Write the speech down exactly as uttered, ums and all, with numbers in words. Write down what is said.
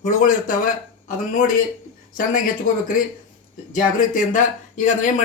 ಹುಳುಗಳು ಇರ್ತಾವೆ. ಅದನ್ನ ನೋಡಿ ಸಣ್ಣಗೆ ಹೆಚ್ಕೋಬೇಕ್ರಿ ಜಾಗೃತಿಯಿಂದ. ಈಗ ಅದನ್ನ ಏನು.